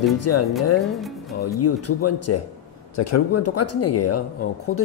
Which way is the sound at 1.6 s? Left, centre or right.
Left.